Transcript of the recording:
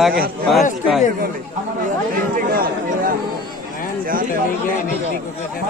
5-5।